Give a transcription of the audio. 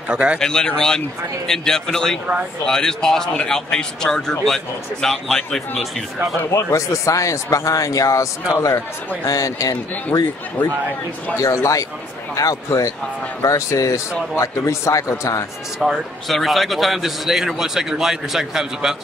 Okay. And let it run indefinitely. It is possible to outpace the charger, but not likely for most users. What's the science behind y'all's color and your light output versus like the recycle time? So the recycle time, this is an 800 1 second light. The recycle time is about